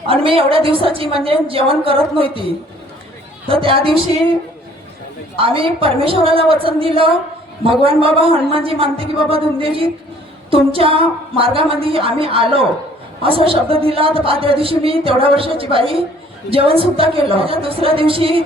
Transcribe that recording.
आणि मी एवढ्या दिवसाची म्हणजे जेवण करत नव्हती. तर त्या दिवशी आम्ही परमेश्वराला वचन दिलं, भगवान बाबा हनुमानजी मानते की बाबा धुमदेवजी तुमच्या मार्गामध्ये आम्ही आलो असा शब्द दिला. तर त्या दिवशी मी तेवढ्या वर्षाची बाई जेवणसुद्धा केलं. दुसऱ्या दिवशी.